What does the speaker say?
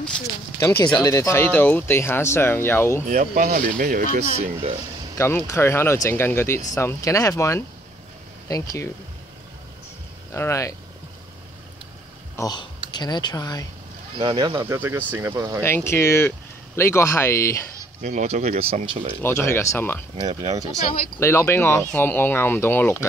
咁其實你哋睇到地下上有，你要扒它裡面有一個心的。咁佢喺度整緊嗰啲心。Can I have one? Thank you. All right. Oh, can I try? 嗱，你要拿掉這個心的，不然它會 Thank you. 呢個係你要攞咗佢嘅心出嚟。攞咗佢嘅心啊！你入邊有一條心。你攞俾我，我咬唔到，我錄緊。